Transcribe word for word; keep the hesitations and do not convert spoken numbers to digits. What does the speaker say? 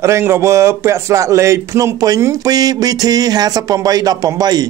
Range Rover ពាក់ស្លាកលេខភ្នំពេញ ពីរ B T ហាសិបប្រាំបីដប់ប្រាំបី។